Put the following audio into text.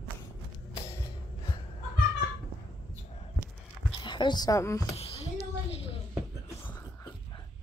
I heard something. I'm in the living room.